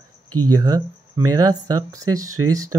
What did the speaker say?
कि यह मेरा सबसे श्रेष्ठ।